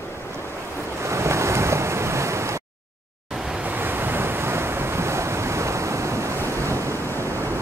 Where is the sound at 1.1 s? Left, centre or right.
Right.